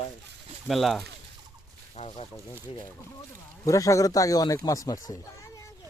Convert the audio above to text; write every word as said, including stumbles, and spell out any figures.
মেলা। বুড়া সাগরে তো আগে অনেক মাছ মারছে।